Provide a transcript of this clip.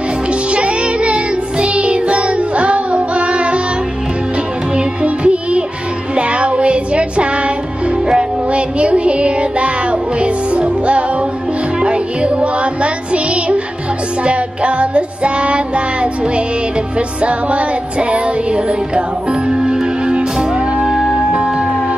'Cause training season's over. Can you compete? Now is your time. Run when you hear that whistle blow. Are you on my team or stuck on the sidelines waiting for someone to tell you to go?